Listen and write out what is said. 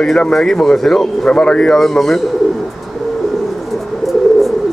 Quitarme aquí porque si no, se para aquí a verme a mí.